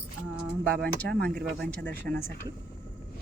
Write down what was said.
बाबांच्या, मांगीर बाबांच्या दर्शनासाठी.